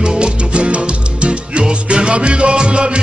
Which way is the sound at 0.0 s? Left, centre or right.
Right.